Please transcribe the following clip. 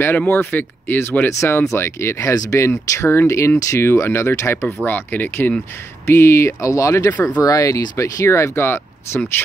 Metamorphic is what it sounds like. It has been turned into another type of rock, and it can be a lot of different varieties, but here I've got some